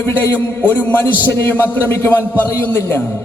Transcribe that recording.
എവിടെയും ഒരു മനുഷ്യനെയും ആക്രമിക്കുവാൻ പറയുന്നില്ല.